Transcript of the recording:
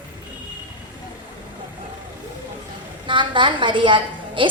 நான் தான் மரியாள்.